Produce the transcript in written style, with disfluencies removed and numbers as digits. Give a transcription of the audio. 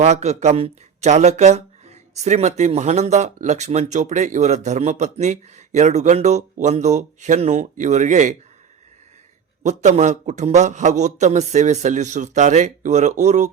ವಾಹಕ ಕಂ ಚಾಲಕ. ಶ್ರೀಮತಿ ಮಹಾನಂದ ಲಕ್ಷ್ಮಣ್ ಚೋಪಡೆ ಇವರ ಧರ್ಮಪತ್ನಿ. ಎರಡು ಗಂಡು, ಒಂದು ಹೆಣ್ಣು. ಇವರಿಗೆ ಉತ್ತಮ ಕುಟುಂಬ ಹಾಗೂ ಉತ್ತಮ ಸೇವೆ ಸಲ್ಲಿಸುತ್ತಾರೆ. ಇವರ ಊರು.